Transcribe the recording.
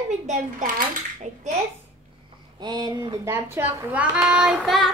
Put them down like this, and the dump truck right back.